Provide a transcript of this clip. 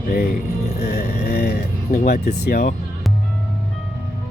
เอ้ย นึกว่าจะเสียว